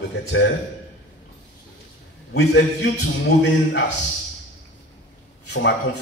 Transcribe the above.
Kete, with a view to moving us from our comfort.